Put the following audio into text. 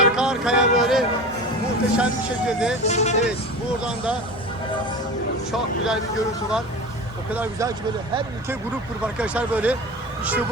Arka arkaya böyle muhteşem bir şekilde. Evet, buradan da çok güzel bir görüntü var. O kadar güzel ki böyle her ülke grup grup arkadaşlar böyle. İşte bu.